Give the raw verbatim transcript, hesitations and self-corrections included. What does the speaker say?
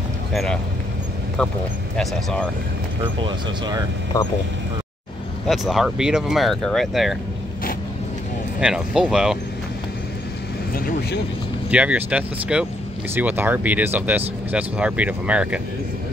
And a purple S S R. Purple S S R. Purple. That's the heartbeat of America right there. And a Volvo. And there were Chevys. Do you have your stethoscope? You can see what the heartbeat is of this, because that's the heartbeat of America.